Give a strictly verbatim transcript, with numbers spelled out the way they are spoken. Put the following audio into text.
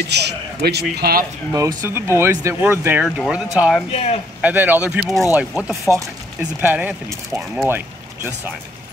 Which, which popped most of the boys that were there during the time. Yeah. And then other people were like, what the fuck is a Pat Anthony form? We're like, just sign it.